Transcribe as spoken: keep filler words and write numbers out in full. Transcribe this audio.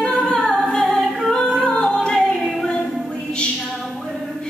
About that good old day when we shall wear.